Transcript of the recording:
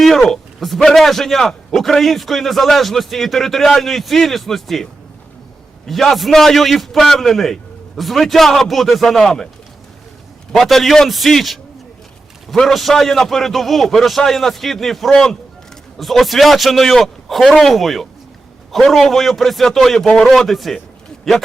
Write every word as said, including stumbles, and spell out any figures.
Віру в збереження української незалежності і територіальної цілісності. Я знаю і впевнений, звитяга буде за нами. Батальйон Січ вирушає на передову, вирушає на Східний фронт з освяченою хоругвою, хоругвою Пресвятої Богородиці.